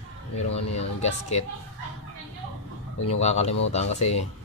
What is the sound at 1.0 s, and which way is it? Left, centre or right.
Speech, centre.